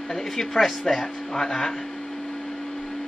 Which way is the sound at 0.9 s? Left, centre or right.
Centre.